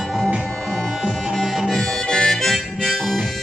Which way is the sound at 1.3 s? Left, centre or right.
Centre.